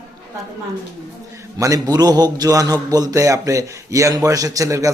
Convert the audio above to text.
তাকে মানব না। মানে বুড়ো হোক জোয়ান হোক বলতে আপনি ইয়াং বয়সের ছেলের কাছে।